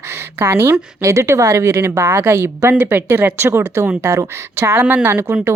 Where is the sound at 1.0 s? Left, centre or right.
Right.